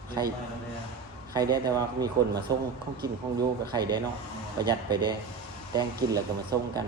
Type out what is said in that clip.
ໄຄແດ່ ແຕ່ວ່າມີຄົນມາສົ່ງຂອງກິນຂອງຢູ່ກໍໄຄແດ່ເນາະ ປະຢັດໄປແດ່ ແຕ່ງກິນແລ້ວກໍມາສົ່ງກັນ.